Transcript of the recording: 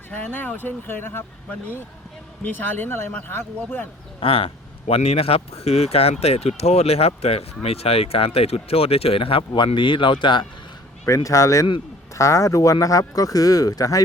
Channel เช่นเคยนะครับ วันนี้ มี challenge อะไรมาท้ากูวะเพื่อน วันนี้นะครับคือการเตะจุดโทษเลยครับ แต่ไม่ใช่การเตะจุดโทษเฉยๆนะครับ วันนี้เราจะ เป็น challenge ท้าดวลนะครับ ก็คือจะให้